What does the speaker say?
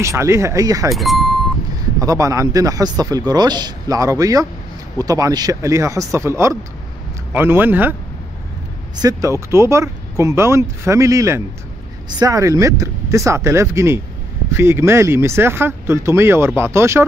مفيش عليها أي حاجة. طبعا عندنا حصة في الجراج العربية، وطبعا الشقة ليها حصة في الأرض. عنوانها 6 أكتوبر كومباوند فاميلي لاند. سعر المتر 9000 جنيه، في إجمالي مساحة 314.